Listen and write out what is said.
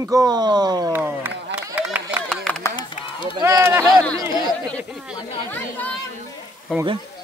5. ¿Cómo qué?